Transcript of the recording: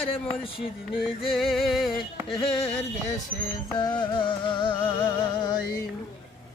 মুর্শিদ নিজে দেশে যাই।